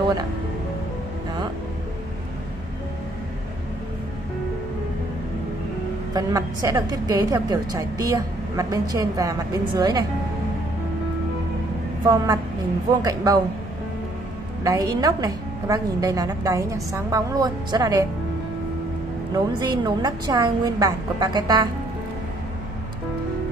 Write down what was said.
Luôn ạ. Đó. Phần mặt sẽ được thiết kế theo kiểu trải tia, mặt bên trên và mặt bên dưới này. Form mặt hình vuông cạnh bầu, đáy inox này, các bác nhìn đây là nắp đáy nha, sáng bóng luôn, rất là đẹp. Núm zin, núm nắp chai nguyên bản của Paqueta.